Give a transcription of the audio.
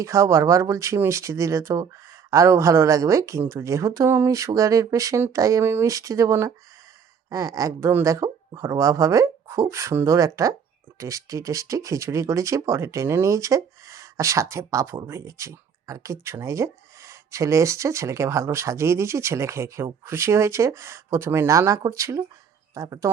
খাও, বারবার বলছি মিষ্টি দিলে তো আরও ভালো লাগবে, কিন্তু যেহেতু আমি সুগারের পেশেন্ট তাই আমি মিষ্টি দেবো না। হ্যাঁ, একদম দেখো ঘরোয়াভাবে খুব সুন্দর একটা টেস্টি টেস্টি খিচুড়ি করেছি, পরে টেনে নিয়েছে, আর সাথে পাঁপড় ভেজেছি, আর কিচ্ছু নাই। যে ছেলে এসছে, ছেলেকে ভালো সাজিয়ে দিয়েছি, ছেলে খেয়ে খেয়েও খুশি হয়েছে। প্রথমে না না করছিল, তারপর তো।